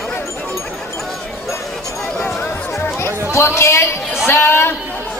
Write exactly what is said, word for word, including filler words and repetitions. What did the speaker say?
Плакет за